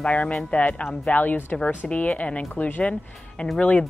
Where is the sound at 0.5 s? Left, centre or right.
Left.